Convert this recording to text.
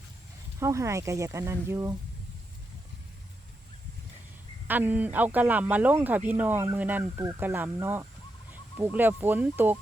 เฮาหายก็อยากอันนั้นอยู่ อันเอากะหล่ำมาลงค่ะพี่น้อง มื้อนั้นปลูกกะหล่ำเนาะ ปลูกแล้วฝนตก